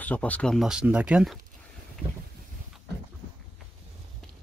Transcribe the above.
Запасканын астында экен.